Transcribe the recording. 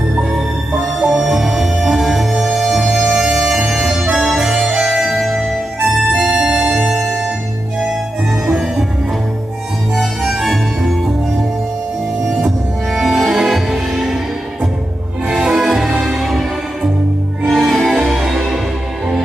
(no speech)